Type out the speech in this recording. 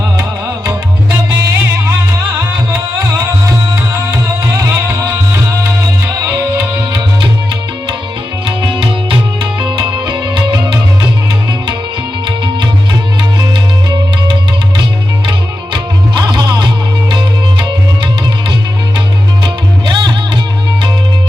તમે આવો. આહા. Yeah.